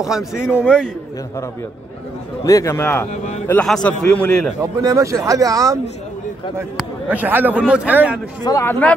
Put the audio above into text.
50 و100. يا نهار أبيض، ليه يا جماعة؟ إيه اللي حصل في يوم وليلة؟ ربنا يمشي الحال يا عم، ماشي الحال في الموت حلو. صلاة على النبي.